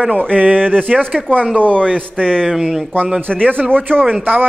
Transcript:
Bueno, decías que cuando encendías el bocho aventaba